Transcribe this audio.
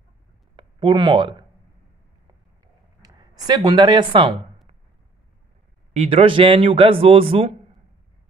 por mol. Segunda reação, hidrogênio gasoso.